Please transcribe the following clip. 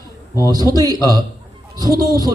소도소리.